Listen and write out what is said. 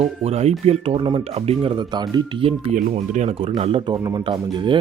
ஒரு IPL tournament அப்படிங்கிறத தாண்டி டிஎன்பிஎல்லும் வந்துட்டு எனக்கு ஒரு நல்ல டோர்னமெண்ட் அமைஞ்சது.